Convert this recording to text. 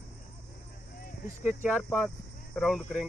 इसके 4-5 राउंड करेंगे।